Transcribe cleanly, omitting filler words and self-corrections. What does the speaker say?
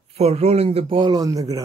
For rolling the ball on the ground.